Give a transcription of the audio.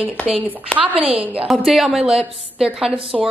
Things happening. Update on my lips. They're kind of sore.